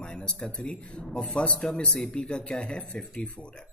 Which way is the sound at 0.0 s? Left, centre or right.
Centre.